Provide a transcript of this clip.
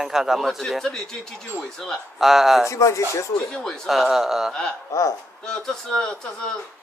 看看咱们这边，这里已经接近尾声了。哎哎，基本上已经结束了。接近尾声了。哎，这是。